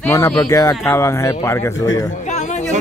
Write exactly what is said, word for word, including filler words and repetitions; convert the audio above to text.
Mona, ¿por qué acaban ese parque suyo?